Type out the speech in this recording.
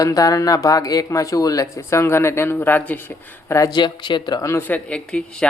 બંધારણના ભાગ 1માં શું ઉલ્લેખ છે? સંઘ અને તેનું રાજ્ય ક્ષેત્ર, અનુચ્છેદ 1થી 4.